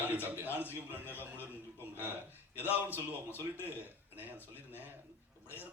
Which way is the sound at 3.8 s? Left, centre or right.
Right.